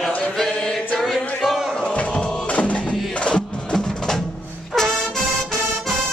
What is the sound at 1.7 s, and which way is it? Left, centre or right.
Music, left.